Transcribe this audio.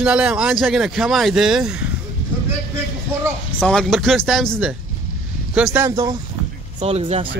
Mashinalar ham anchagina kamaydi. Assalomu alaykum. Bir ko'rsataymi sizni? Ko'rsataymi, tog'a? Sog'ligingiz yaxshi.